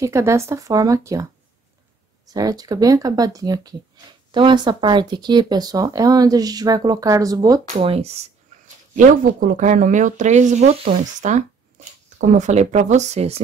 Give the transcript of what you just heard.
Fica desta forma aqui, ó. Certo? Fica bem acabadinho aqui. Então, essa parte aqui, pessoal, é onde a gente vai colocar os botões. Eu vou colocar no meu 3 botões, tá? Como eu falei pra vocês.